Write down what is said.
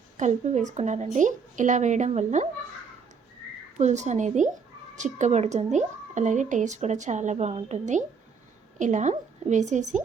కలిపి వేసుకున్నానండి. ఇలా వేయడం వల్ల పులుసు అనేది చిక్కబడుతుంది, అలాగే టేస్ట్ కూడా చాలా బాగుంటుంది. ఇలా వేసేసి.